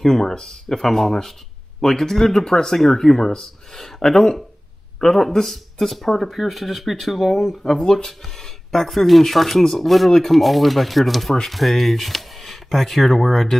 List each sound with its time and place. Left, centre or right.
0.0 s speech: centre